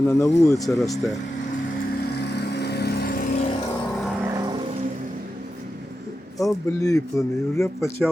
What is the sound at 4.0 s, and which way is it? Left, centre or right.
Music, centre.